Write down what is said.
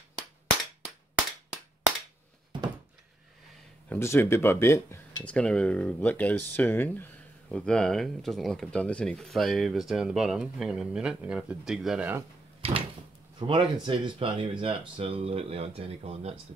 I'm just doing bit by bit. It's going to let go soon, although it doesn't look like I've done this any favours down the bottom. Hang on a minute, I'm going to have to dig that out. From what I can see, this part here is absolutely identical, and that's the